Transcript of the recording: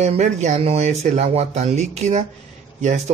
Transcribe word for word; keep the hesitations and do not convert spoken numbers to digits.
Pueden ver, ya no es el agua tan líquida, ya está.